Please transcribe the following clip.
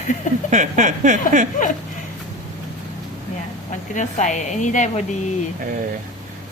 เนี่ย มันก็จะใส่ไอ้นี่ได้พอดี เออ